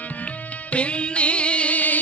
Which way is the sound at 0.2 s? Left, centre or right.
Left.